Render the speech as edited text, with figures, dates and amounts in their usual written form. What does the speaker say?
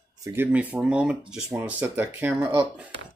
Forgive me for a moment, I just want to set that camera up.